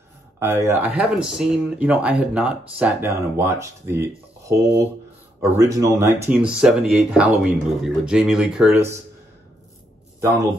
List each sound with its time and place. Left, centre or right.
0.4 s speech: centre